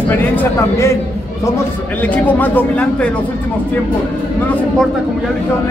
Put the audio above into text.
Experiencia también. Somos el equipo más dominante de los últimos tiempos. No nos importa, como ya lo dijeron.